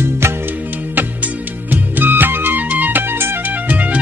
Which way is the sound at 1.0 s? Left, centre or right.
Right.